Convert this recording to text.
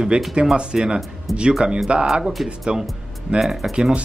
Vê que tem uma cena de O Caminho da Água, que eles estão, né, aqui não.